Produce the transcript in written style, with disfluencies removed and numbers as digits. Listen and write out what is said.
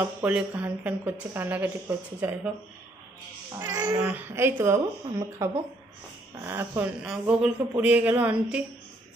করলে খান খান করছে, কান্নাকাটি করছে। যাই হোক, এই তো বাবু, আমরা খাবো এখন। গোগলকে পড়িয়ে গেল আন্টি।